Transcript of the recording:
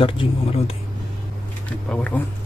Charging mga lodi. Nag-power on.